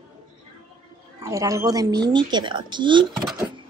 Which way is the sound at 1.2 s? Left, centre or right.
Centre.